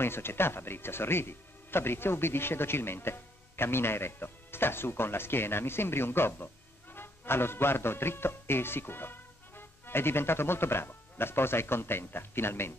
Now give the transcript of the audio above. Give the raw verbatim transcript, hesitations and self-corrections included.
In società, Fabrizio, sorridi. Fabrizio ubbidisce docilmente. Cammina eretto. Sta su con la schiena, mi sembri un gobbo. Ha lo sguardo dritto e sicuro. È diventato molto bravo. La sposa è contenta, finalmente.